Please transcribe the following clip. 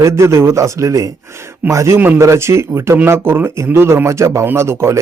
आराध्य दैवत असलेले महादेव मंदिराची विटंबना करून हिंदू धर्माच्या भावना दुखावल्या.